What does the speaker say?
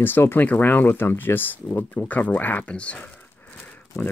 Can still plink around with them, just we'll cover what happens when they're